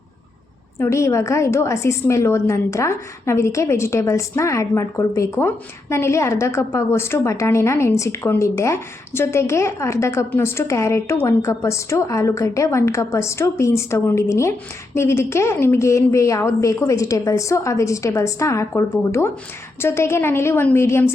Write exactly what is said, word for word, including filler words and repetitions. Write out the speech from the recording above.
ನೋಡಿ, ಇವಾಗ ಇದು ಹಸಿ ಸ್ಮೆಲ್ ಹೋದ ನಂತರ ನಾವು ಇದಕ್ಕೆ ವೆಜಿಟೇಬಲ್ಸ್ನ ಆ್ಯಡ್ ಮಾಡ್ಕೊಳ್ಬೇಕು. ನಾನಿಲ್ಲಿ ಅರ್ಧ ಕಪ್ ಆಗುವಷ್ಟು ಬಟಾಣಿನ ನೆನೆಸಿಟ್ಕೊಂಡಿದ್ದೆ. ಜೊತೆಗೆ ಅರ್ಧ ಕಪ್ನಷ್ಟು ಕ್ಯಾರೆಟು, ಒಂದು ಕಪ್ಪಷ್ಟು ಆಲೂಗಡ್ಡೆ, ಒಂದು ಕಪ್ಪಷ್ಟು ಬೀನ್ಸ್ ತೊಗೊಂಡಿದ್ದೀನಿ. ನೀವು ಇದಕ್ಕೆ ನಿಮಗೆ ಏನು ಬೇ ಯಾವ್ದು ಬೇಕು ವೆಜಿಟೇಬಲ್ಸು, ಆ ವೆಜಿಟೇಬಲ್ಸ್ನ ಹಾಕ್ಕೊಳ್ಬಹುದು. ಜೊತೆಗೆ ನಾನಿಲ್ಲಿ ಒಂದು ಮೀಡಿಯಮ್.